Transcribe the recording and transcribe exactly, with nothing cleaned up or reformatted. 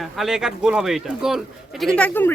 আলিয়া কাট গোল হবে এটা। গোল, এটা কিন্তু একদম।